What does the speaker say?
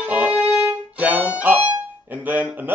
Up, down, up. And then another.